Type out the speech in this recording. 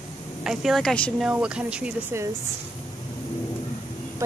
I feel like I should know what kind of tree this is. But